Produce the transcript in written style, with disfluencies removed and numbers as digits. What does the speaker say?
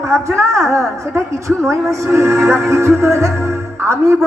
ভাবছো না, হ্যাঁ। সেটা কিছু নয় মাসি। না কিছু তো আমি।